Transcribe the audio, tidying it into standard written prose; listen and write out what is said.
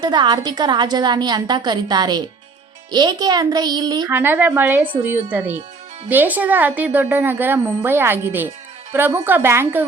ಆರ್ಥಿಕ ರಾಜಧಾನಿ ಅಂತ ಕರೀತಾರೆ. ಏಕೆ ಅಂದ್ರೆ ಇಲ್ಲಿ ಹಣದ ಮಳೆ ಸುರಿಯುತ್ತದೆ. ದೇಶದ ಅತಿ ದೊಡ್ಡ ನಗರ ಮುಂಬೈ ಆಗಿದೆ. ಪ್ರಮುಖ ಬ್ಯಾಂಕ್.